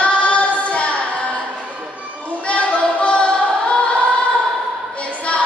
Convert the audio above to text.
O meu louvor.